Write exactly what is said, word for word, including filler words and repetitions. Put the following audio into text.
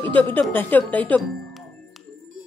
Hidup, hidup, udah hidup, udah hidup.